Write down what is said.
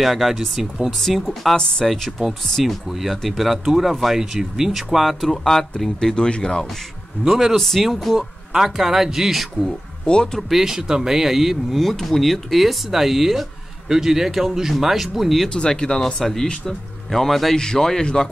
pH de 5,5 a 7,5 e a temperatura vai de 24 a 32 graus. Número 5, acará disco. Outro peixe também aí muito bonito. Esse daí eu diria que é um dos mais bonitos aqui da nossa lista. É uma das joias do